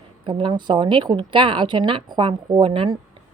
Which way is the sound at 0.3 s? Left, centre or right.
Centre.